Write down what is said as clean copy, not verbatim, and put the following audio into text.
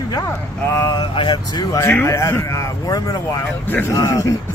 You got? I have two. I haven't worn them in a while.